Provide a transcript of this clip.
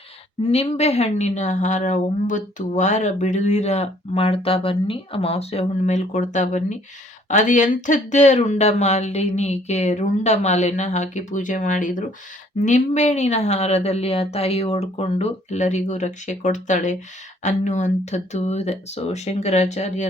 ನಿಂಬೆಹಣ್ಣಿನ ಹಾರ 9 ವಾರ ಬಿಡದಿರ ಮಾಡ್ತಾ ಬನ್ನಿ, ಅಮಾವಾಸ್ಯೆ ಹುಣ್ಣಿಮೆಲಿ ಕೊಡ್ತಾ ಬನ್ನಿ. ಅದು ಎಂಥದ್ದೇ ರುಂಡಮಾಲಿನಿಗೆ ರುಂಡಮಾಲೆನ ಹಾಕಿ ಪೂಜೆ ಮಾಡಿದರು ನಿಂಬೆಹಣ್ಣಿನ ಹಾರದಲ್ಲಿ ಆ ತಾಯಿ ಹೊಡ್ಕೊಂಡು ಎಲ್ಲರಿಗೂ ರಕ್ಷೆ ಕೊಡ್ತಾಳೆ ಅನ್ನುವಂಥದ್ದು ಇದೆ. ಸೊ ಶಂಕರಾಚಾರ್ಯ.